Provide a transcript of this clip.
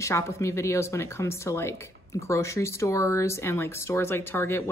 Shop with me videos when it comes to like grocery stores and like stores like Target.